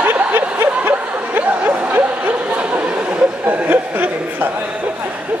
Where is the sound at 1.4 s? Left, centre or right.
Right.